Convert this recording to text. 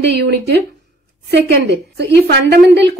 Unit second. So ഈ fundamental